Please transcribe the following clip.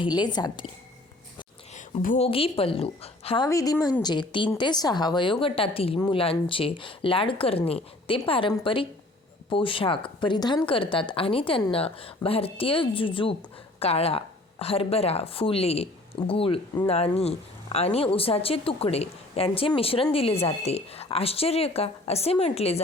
वाहिले जाते. भोगी पल्लू हा विधी म्हणजे 3 ते 6 वयोगटातील मुलांचे लाड करणे. ते पारंपरिक पोशाख परिधान करतात आणि त्यांना भारतीय जुजूब, काळा हरभरा, फुले, गूळ, नाणी आणि उसाचे तुकडे यांचे मिश्रण दिले जाते. आश्चर्य का? असे म्हटले.